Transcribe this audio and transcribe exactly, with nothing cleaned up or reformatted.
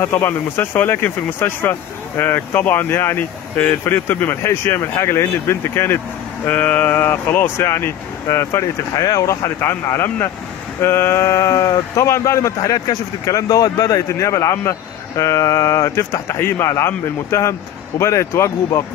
طبعا للمستشفى، ولكن في المستشفى طبعا يعني الفريق الطبي ما لحقش يعمل حاجة، لأن البنت كانت خلاص يعني فرقت الحياة ورحلت عن عالمنا. طبعا بعد ما التحريات كشفت الكلام دوت، بدات النيابة العامة تفتح تحقيق مع العم المتهم، وبدات تواجهه.